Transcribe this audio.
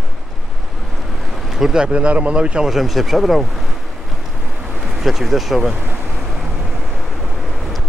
Kurde, jak będę na Romanowicza, może bym się przebrał. Przeciwdeszczowe.